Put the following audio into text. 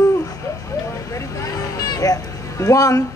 Yeah. 1.